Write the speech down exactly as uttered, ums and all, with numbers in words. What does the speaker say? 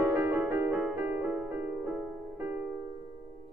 (no speech)